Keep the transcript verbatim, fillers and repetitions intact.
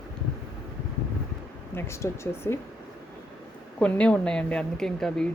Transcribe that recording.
Next వచ్చేసి కొన్ని ఉన్నాయండి, అందుకే ఇంకా.